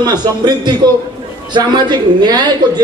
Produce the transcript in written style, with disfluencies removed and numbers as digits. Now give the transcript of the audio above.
समृद्धिको, सामाजिक न्यायको।